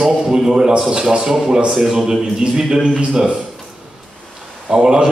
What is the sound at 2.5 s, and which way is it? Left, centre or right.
Speech, centre.